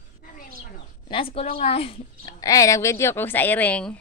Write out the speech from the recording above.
Nas kulungan. Ay, nag-video ko sa iring.